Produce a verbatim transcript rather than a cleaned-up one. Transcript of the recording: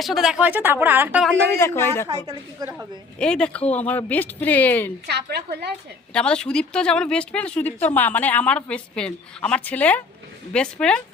সাথে দেখা হয়েছে, তারপর আরেকটা বান্ধবী দেখো, এই দেখো, তাহলে কি করে হবে? এই দেখো আমার বেস্ট ফ্রেন্ড। চাপড়া খোলা আছে। এটা আমাদের সুদীপ্ত যেমন বেস্ট ফ্রেন্ড, সুদীপ্তর মা মানে আমার বেস্ট ফ্রেন্ড, আমার ছেলের বেস্ট ফ্রেন্ড।